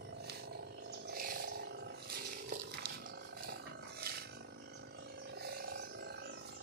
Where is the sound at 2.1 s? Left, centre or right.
Right.